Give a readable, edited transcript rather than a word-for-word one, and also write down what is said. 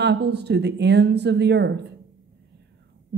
To the ends of the earth.